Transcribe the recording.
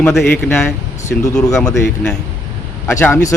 मध्ये एक न्याय, सिंधुदुर्गामध्ये एक न्याय. अच्छा, आम्ही.